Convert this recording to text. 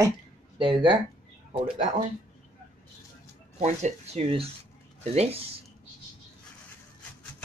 There you go. Hold it that way. Point it to this.